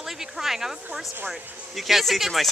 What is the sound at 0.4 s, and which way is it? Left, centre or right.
Speech, centre.